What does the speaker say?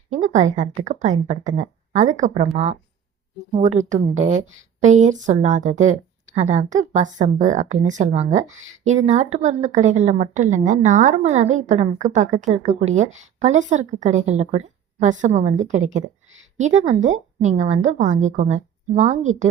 இந்த பரிகாரத்துக்கு பயன்படுத்துங்க. அதுக்கப்புறமா ஒரு துண்டு பெயர் சொல்லாதது, அதாவது வசம்பு அப்படின்னு சொல்லுவாங்க. இது நாட்டு மருந்து கடைகளில் மட்டும் இல்லைங்க, நார்மலாகவே இப்போ நமக்கு பக்கத்தில் இருக்கக்கூடிய பலசரக்கு கடைகளில் கூட வசம்பு வந்து கிடைக்கிது. இதை வந்து நீங்கள் வந்து வாங்கிக்கோங்க. வாங்கிட்டு